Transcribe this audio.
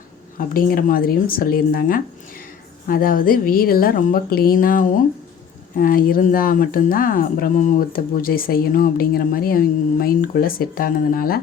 அப்படிங்கிற மாதிரியும் சொல்லியிருந்தாங்க. அதாவது வீடெல்லாம் ரொம்ப க்ளீனாகவும் இருந்தால் மட்டும்தான் பிரம்ம முகூர்த்த பூஜை செய்யணும் அப்படிங்கிற மாதிரி அவங்க மைண்ட்குள்ளே செட் ஆனதுனால.